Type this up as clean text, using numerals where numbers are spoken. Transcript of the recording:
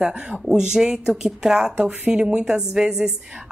O jeito que trata o filho muitas vezes.